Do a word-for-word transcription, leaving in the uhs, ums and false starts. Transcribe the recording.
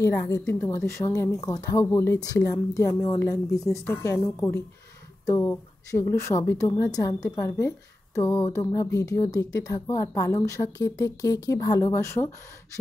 এর আগের দিন তোমাদের সঙ্গে আমি কথাও বলেছিলাম যে আমি অনলাইন বিজনেসটা কেন করি, তো সেগুলো সবই তোমরা জানতে পারবে। তো তোমরা ভিডিও দেখতে থাকো। আর পালং শাক খেতে কে কে ভালোবাসো।